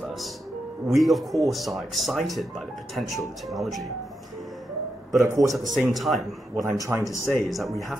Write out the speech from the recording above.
We, of course, are excited by the potential of the technology. But of course, at the same time, what I'm trying to say is that we have